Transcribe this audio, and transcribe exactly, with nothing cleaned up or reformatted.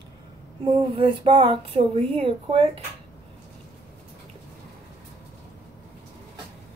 Move this box over here quick.